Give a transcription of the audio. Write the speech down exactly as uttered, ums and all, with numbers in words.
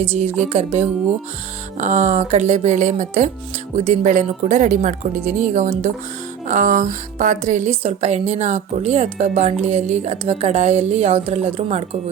ಜೀರಿಗೆ, ಕರಿಬೇವು ಹೂವು, ಕಡಲೆಬೇಳೆ ಮತ್ತು ಉದ್ದಿನಬೇಳೆನೂ ಕೂಡ ರೆಡಿ ಮಾಡ್ಕೊಂಡಿದ್ದೀನಿ. ಈಗ ಒಂದು ಪಾತ್ರೆಯಲ್ಲಿ ಸ್ವಲ್ಪ ಎಣ್ಣೆನ ಹಾಕ್ಕೊಳ್ಳಿ, ಅಥವಾ ಬಾಣಲಿಯಲ್ಲಿ ಅಥವಾ ಕಡಾಯಲ್ಲಿ ಯಾವುದ್ರಲ್ಲಾದರೂ ಮಾಡ್ಕೋಬೋದು.